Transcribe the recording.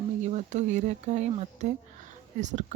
ನಮಗಿವತ್ತು ಹೀರೆಕಾಯಿ ಮತ್ತು ಹೆಸರು.